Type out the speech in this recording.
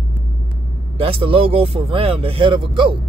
That's the logo for Ram, the head of a goat.